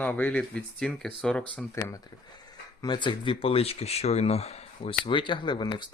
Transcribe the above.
Виліт від стінки 40 см. Ми цих дві полички щойно ось витягли, вони.